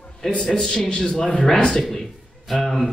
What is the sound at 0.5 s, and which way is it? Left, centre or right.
Speech, centre.